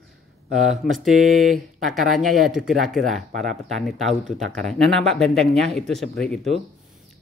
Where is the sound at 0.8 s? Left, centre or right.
Centre.